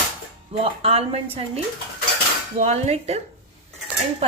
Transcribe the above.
Almonds అండి, walnut and.